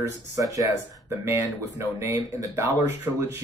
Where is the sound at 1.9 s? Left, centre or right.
Right.